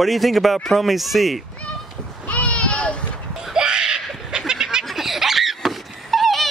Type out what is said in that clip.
What do you think about Promi's seat?